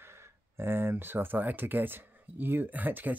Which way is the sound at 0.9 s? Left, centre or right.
Right.